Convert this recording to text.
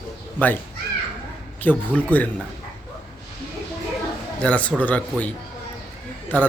ভাই, কেউ ভুল করেন না, যারা ছোটরা কই তারা।